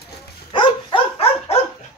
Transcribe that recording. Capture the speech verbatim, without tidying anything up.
(no speech)